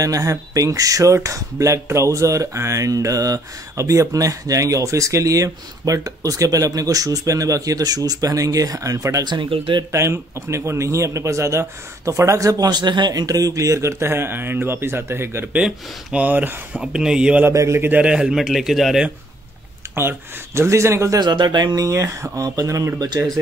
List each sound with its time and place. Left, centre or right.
0.0 s speech: right
9.2 s speech: right
9.8 s speech: right
15.5 s speech: centre
16.8 s speech: centre
17.5 s speech: right
17.8 s speech: right
18.1 s speech: centre
20.0 s a man's voice: right
21.2 s speech: right
21.8 s speech: right
23.0 s speech: right